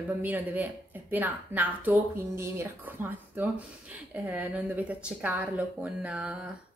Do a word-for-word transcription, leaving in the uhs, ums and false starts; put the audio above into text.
Il bambino deve, è appena nato, quindi mi raccomando, eh, non dovete accecarlo con uh,